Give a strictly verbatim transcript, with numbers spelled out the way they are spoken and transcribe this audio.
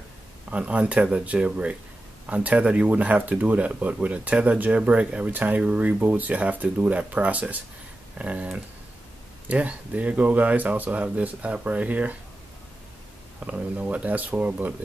On untethered jailbreak. Untethered, you wouldn't have to do that, but with a tethered jailbreak, every time you reboot, you have to do that process. And yeah, there you go, guys. I also have this app right here. I don't even know what that's for, but